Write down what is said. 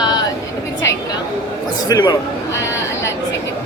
എന്റെ പേര് ചൈത്ര. ഫസ്റ്റ് ഫിലിമാണോ? അല്ല, എന്റെ സെക്കൻഡ്.